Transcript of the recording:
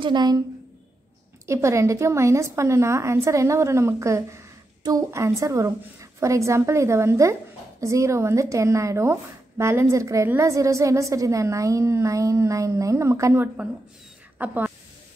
9. இப்போ ரெண்டுத்தையும் மைனஸ் பண்ணுனா ஆன்சர் என்ன வரும் நமக்கு? 2 ஆன்சர் வரும். ஃபார் எக்ஸாம்பிள் இதை வந்து 0 வந்து 10 ஆகிடும். பேலன்ஸ் இருக்கிற எல்லா ஜீரோஸும் என்ன சொல்லியிருந்தேன்? 9 9 9 9 நம்ம கன்வெர்ட் பண்ணுவோம். அப்போ.